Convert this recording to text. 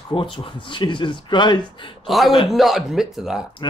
Quotes once. Jesus Christ. I would not admit to that.